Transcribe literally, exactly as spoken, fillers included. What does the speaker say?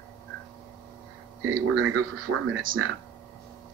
Okay, we're gonna go for four minutes now.